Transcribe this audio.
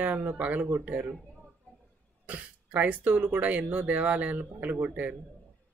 పగలగొట్టారు. క్రైస్తవులు కూడా ఎన్నో దేవాలయాలను పగలగొట్టారు.